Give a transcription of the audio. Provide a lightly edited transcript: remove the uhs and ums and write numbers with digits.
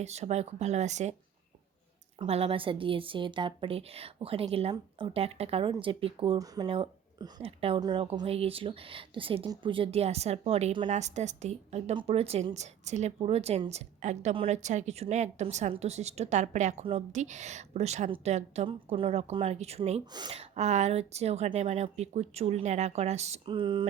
সবাই খুব ভালোবাসে, ভালোবাসা দিয়েছে। তারপরে ওখানে গেলাম, ওটা একটা কারণ যে পিকুর মানে একটা অন্যরকম হয়ে গিয়েছিলো। তো সেদিন পুজো দিয়ে আসার পরে মানে আস্তে আস্তে একদম পুরো চেঞ্জ, ছেলে পুরো চেঞ্জ, একদম মনে হচ্ছে আর কিছু নেই, একদম শান্তশিষ্ট। তারপরে এখনও অবধি পুরো শান্ত, একদম কোনো রকম আর কিছু নেই। আর হচ্ছে ওখানে মানে পিকুর চুল ন্যাড়া করা।